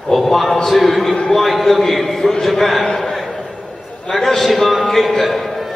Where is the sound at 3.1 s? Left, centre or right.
Centre.